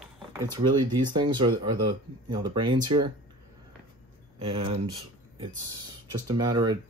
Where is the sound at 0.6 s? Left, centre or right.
Centre.